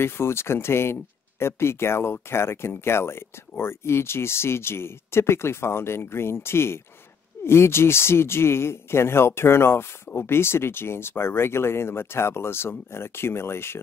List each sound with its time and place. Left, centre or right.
0.0 s speech: left